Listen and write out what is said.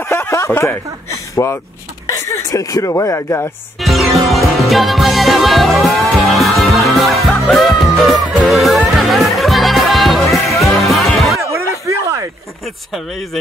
Okay, well, take it away, I guess. What did it feel like? It's amazing.